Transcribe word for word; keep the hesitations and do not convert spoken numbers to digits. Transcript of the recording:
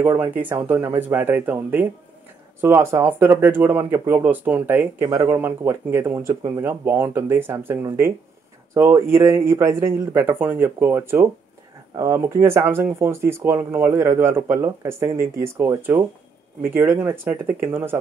కూడా మనకి seven thousand mAh battery అయితే ఉంది. సో ఆ సాఫ్ట్వేర్ అప్డేట్స్ కూడా మనకి ఎప్పటికప్పుడు వస్తూ ఉంటాయి. కెమెరా కూడా మనకి వర్కింగ్ అయితే ముందు చెప్పుకుందిగా బాగుంటుంది శాంసంగ్ నుండి. సో ఈ రే ఈ ప్రైస్ రేంజ్లో బెటర్ ఫోన్ అని చెప్పుకోవచ్చు. ముఖ్యంగా శాంసంగ్ ఫోన్స్ తీసుకోవాలనుకున్న వాళ్ళు ఇరవై ఐదు వేల రూపాయలు ఖచ్చితంగా దీన్ని తీసుకోవచ్చు. మీకు ఏ విధంగా నచ్చినట్టయితే కింద ఉన్న.